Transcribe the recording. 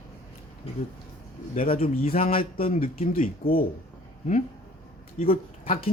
그리고 내가 좀 이상했던 느낌도 있고, 응? 이거 박힌.